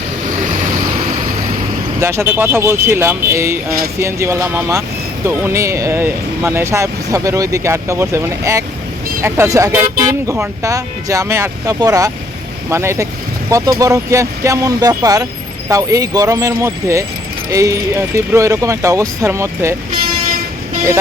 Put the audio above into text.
যার সাথে কথা বলছিলাম এই সিএনজিওয়ালা মামা, তো উনি মানে সাহেব সাহেবের ওইদিকে আটকা পড়ছে। মানে একটা জায়গায় 3 ঘন্টা জামে আটকা পড়া, মানে এটা কত বড় কেমন ব্যাপার, তাও এই গরমের মধ্যে, এই তীব্র এরকম একটা অবস্থার মধ্যে। এটা।